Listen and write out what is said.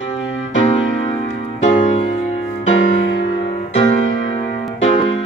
(no speech)